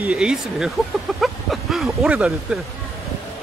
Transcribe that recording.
에이스래요. 오래 다녔대.